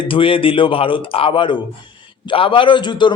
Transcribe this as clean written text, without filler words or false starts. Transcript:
ধুয়ে দিল ভারত আবারও আবারও জুতোর।